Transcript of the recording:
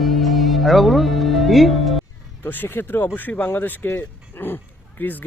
আরেকবার বলুন কি? তো সেক্ষেত্রে অবশ্যই বাংলাদেশকে ক্রিস।